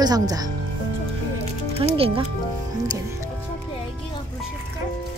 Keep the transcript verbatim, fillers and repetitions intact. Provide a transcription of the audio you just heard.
상자. 한 개인가? 한 개네. 어차피 애기가 보실걸?